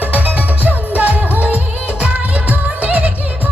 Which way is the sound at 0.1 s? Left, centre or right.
Right.